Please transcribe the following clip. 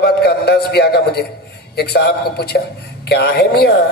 का अंदाज भी आगा मुझे। एक साहब को पूछा, क्या है मियाँ?